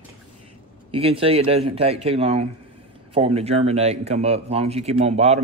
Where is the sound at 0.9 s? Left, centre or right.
Centre.